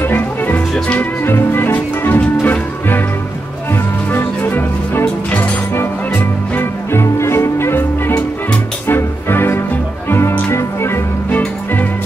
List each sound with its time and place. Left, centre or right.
0.0 s music: left
4.1 s music: left
7.0 s music: left
8.8 s music: left
11.2 s music: left